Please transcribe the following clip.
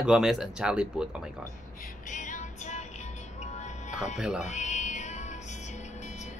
Gomez and Charlie Puth. Oh my God. Acapella.